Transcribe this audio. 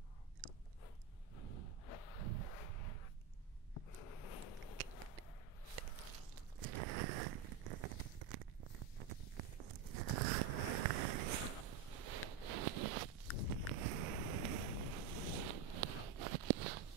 Good night.